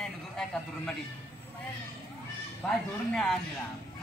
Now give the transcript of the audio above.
এক হাত দূর মাটি। ভাই ধরুন না আনলাম।